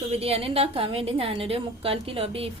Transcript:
ബിരിയാണി ഉണ്ടാക്കാൻ വേണ്ടി ഞാനൊരു 3/4 കിലോ ബീഫ്.